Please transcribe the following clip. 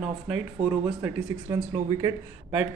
Off night, 4 overs 36 runs, no wicket. Pat.